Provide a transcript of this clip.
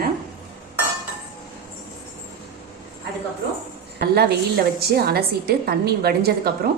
அதுக்கப்புறம் நல்லா வெயிலில் வச்சு அலசிட்டு தண்ணி வடிஞ்சதுக்கப்புறம்.